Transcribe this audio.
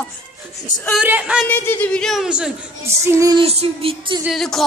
Öğretmen ne dedi biliyor musun? Senin işin bitti dedi.